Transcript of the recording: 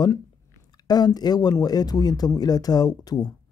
And A1 و A2 ينتموا إلى tau 2.